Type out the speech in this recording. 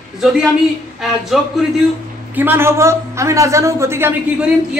যদি আমি যোগ কৰি দিওঁ কিমান হ'ব আমি নাজানো, গতিকে আমি কি কৰিম?